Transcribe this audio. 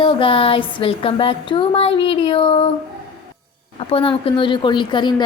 Hello guys, welcome back to my video. അപ്പോൾ നമുക്കിന്നൊരു കൊള്ളിക്കറി.